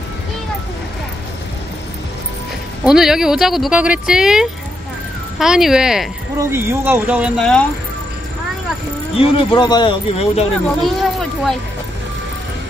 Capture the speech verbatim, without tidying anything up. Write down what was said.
오늘 여기 오자고 누가 그랬지? 하은이 왜? 꾸러기 이호가 오자고 했나요? 하은이가 이유를 물어봐요. 여기 왜 오자고 그랬는지. 먹이 걸 좋아해.